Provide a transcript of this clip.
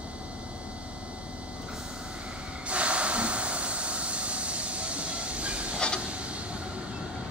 (no speech)